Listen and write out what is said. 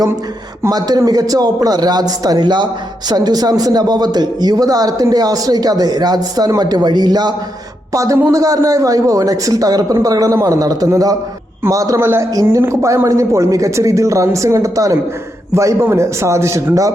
മറ്റൊരു മികച്ച ഓപ്പണർ രാജസ്ഥാനില്ല. സഞ്ജു സാംസന്റെ അഭാവത്തിൽ യുവതാരത്തിന്റെ ആശ്രയിക്കാതെ രാജസ്ഥാന് മറ്റു വഴിയില്ല. 13-കാരനായ വൈഭവ് നെക്സിൽ തകർപ്പൻ പ്രകടനമാണ് നടത്തുന്നത്. മാത്രമല്ല, ഇന്ത്യൻ കുപ്പായം അണിഞ്ഞപ്പോൾ മികച്ച രീതിയിൽ റൺസ് കണ്ടെത്താനും വൈഭവിന് സാധിച്ചിട്ടുണ്ട്.